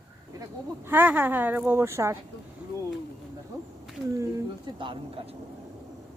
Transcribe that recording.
এটা গোবর। হ্যাঁ হ্যাঁ হ্যাঁ, এটা গোবর সার। একদম ধুলো মতন দেখো। এইগুলো হচ্ছে দারুণ কাজ করে।